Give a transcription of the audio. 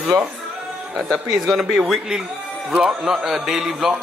Vlog. Tapi it's gonna be a weekly vlog, not a daily vlog.